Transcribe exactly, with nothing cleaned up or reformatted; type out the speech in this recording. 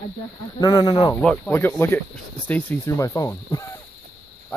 No, no, no, no. Look, look at, look at Stacy through my phone.